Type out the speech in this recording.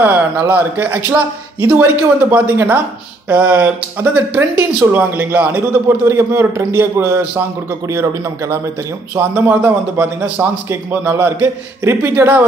நல்லா இருக்குது. ஆக்சுவலாக இது வரைக்கும் வந்து பார்த்தீங்கன்னா அதாவது ட்ரெண்டின்னு சொல்லுவாங்க இல்லைங்களா, அனிருத்தை பொறுத்த வரைக்கும் எப்பவுமே ஒரு ட்ரெண்டியாக சாங் கொடுக்கக்கூடியவர் அப்படின்னு நமக்கு எல்லாமே தெரியும். ஸோ அந்த மாதிரி தான் வந்து பார்த்தீங்கன்னா சாங்ஸ் கேட்கும்போது நல்லா இருக்குது. ரிப்பீட்டடாக.